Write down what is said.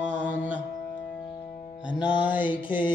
And I.